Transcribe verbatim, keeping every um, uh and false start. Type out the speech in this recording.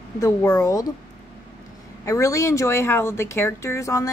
The World. I really enjoy how the characters on